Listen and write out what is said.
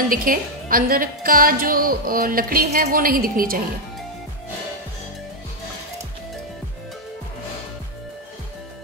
दिखे, अंदर का जो लकड़ी है वो नहीं दिखनी चाहिए।